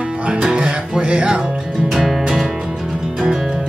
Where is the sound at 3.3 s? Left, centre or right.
Centre.